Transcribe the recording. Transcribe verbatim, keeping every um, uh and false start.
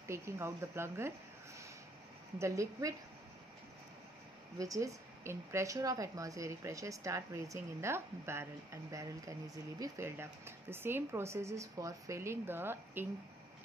Taking out the plunger, the liquid which is in pressure of atmospheric pressure start raising in the barrel, and barrel can easily be filled up. The same process is for filling the ink.